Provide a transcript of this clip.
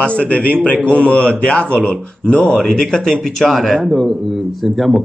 Să devin precum diavolul. Nu, ridică-te în picioare. Quando sentiamo.